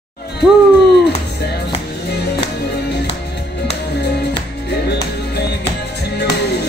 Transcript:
Woo!